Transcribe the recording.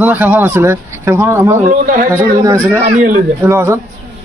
খেলখন আছিলে, খেলখনত আমাৰ এজন উইনাৰ আছিলে এই ল'ৰাজন।